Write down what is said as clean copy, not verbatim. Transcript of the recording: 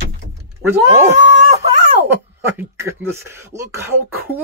Where's, oh! Whoa! Oh my goodness. Look how cool.